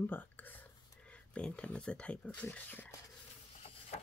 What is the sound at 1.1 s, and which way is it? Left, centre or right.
Speech, centre.